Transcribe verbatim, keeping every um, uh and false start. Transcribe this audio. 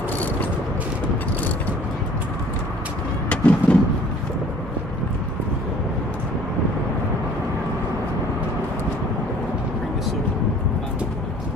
Bring this over.